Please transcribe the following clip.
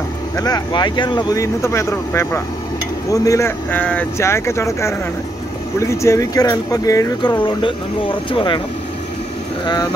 അല്ല, വായിക്കാനുള്ള പുതിയ ഇന്നത്തെ പേപ്പറാണ്. പൂന്തിയിലെ ചായക്കച്ചവടക്കാരനാണ്. പുള്ളിക്ക് ചെവിക്കൊരല്പം കേൾവിക്കുറവുള്ളതുകൊണ്ട് നമ്മൾ ഉറച്ചു പറയണം.